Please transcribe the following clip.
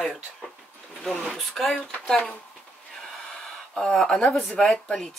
В дом не пускают Таню. Она вызывает полицию.